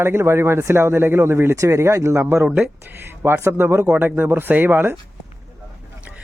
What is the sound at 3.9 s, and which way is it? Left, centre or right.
Speech, right.